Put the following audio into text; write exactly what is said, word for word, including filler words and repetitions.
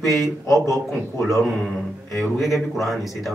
Pé ọbọ̀kùn kúrò lọ́rùn ẹrú gẹ́gẹ́ bí Kùránì ṣe dá.